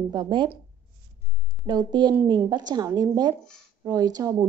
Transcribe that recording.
Vào bếp. Đầu tiên mình bắc chảo lên bếp, rồi cho bún.